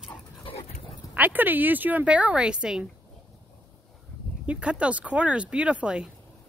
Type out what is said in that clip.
I could have used you in barrel racing. You cut those corners beautifully.